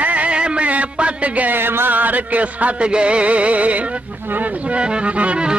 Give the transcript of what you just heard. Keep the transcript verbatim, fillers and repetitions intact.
میں پٹ گئے مار کے سٹ گئے۔